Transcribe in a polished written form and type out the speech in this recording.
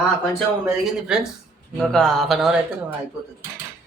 కొంచెం మెరిగింది ఫ్రెండ్స్, ఇంకొక half an hour అయితే అయిపోతుంది.